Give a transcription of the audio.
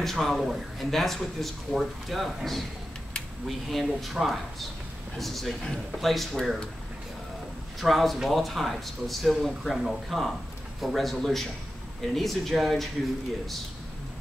A trial lawyer, and that's what this court does. We handle trials. This is a place where trials of all types, both civil and criminal, come for resolution. And it needs a judge who is